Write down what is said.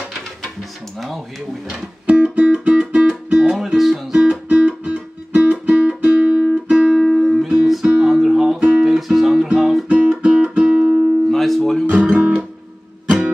So now here we have only the sensor. Middle's under half, bass is under half, nice volume.